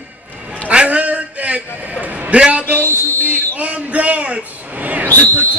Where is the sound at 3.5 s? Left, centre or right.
Right.